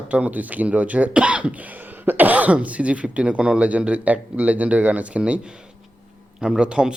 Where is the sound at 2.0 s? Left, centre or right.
Right.